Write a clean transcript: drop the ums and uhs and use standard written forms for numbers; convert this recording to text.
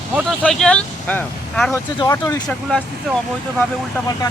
Motor cycle হ্যাঁ। আর হচ্ছে যে অটো রিক্সাগুলো আসতেছে অবৈধভাবে উল্টাপাল্টা।